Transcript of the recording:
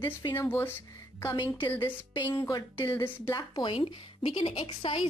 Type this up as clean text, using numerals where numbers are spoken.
This frenum was coming till this pink or till this black point. We can excise.